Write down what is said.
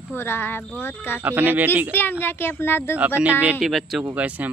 हो रहा है, बहुत काफी है। अपनी बेटी किससे हम जाके अपना दुख बताएं? अपनी बेटी बच्चों को कैसे हम।